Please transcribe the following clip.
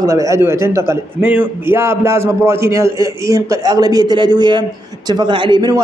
أغلب الأدوية تنتقل من يا plasma protein ينقل أغلبية الأدوية، اتفقنا عليه. من هو؟